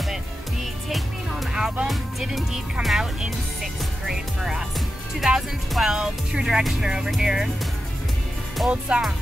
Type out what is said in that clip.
The Take Me Home album did indeed come out in 6th grade for us. 2012, True Directioner over here. Old song.